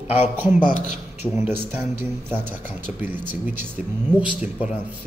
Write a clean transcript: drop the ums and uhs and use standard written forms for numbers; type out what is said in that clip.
I'll come back to understanding that accountability, which is the most important thing.